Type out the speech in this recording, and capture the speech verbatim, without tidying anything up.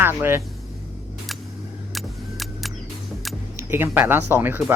ากเลย เอ็กซ์ เอ็ม แปด ล้านสองนี่คือแบบ